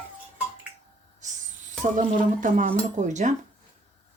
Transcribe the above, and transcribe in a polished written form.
Salamurumu tamamını koyacağım.